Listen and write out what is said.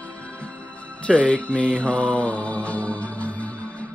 Take me home.